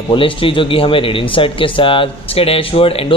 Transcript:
Upholstery जो कि हमें रेड इंसर्ट के साथ। इसके डैशबोर्ड एंड।